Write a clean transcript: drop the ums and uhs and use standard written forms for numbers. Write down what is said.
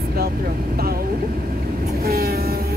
Spelled through a bow.